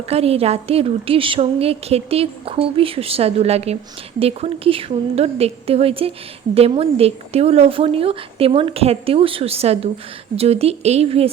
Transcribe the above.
তরকারি রাতে রুটির সঙ্গে খেতে খুবই সুস্বাদু লাগে। দেখুন কি সুন্দর দেখতে হয়েছে, যেমন দেখতেও লোভনীয় তেমন খেতেও সুস্বাদু। যদি এই।